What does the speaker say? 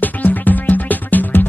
(no speech)